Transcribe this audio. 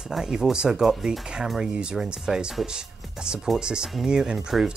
To that, you've also got the camera user interface, which supports this new improved